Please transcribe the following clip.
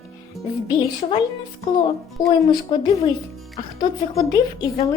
Збільшувальне скло. Ой, Мишко, дивись, а хто це ходив і залишив?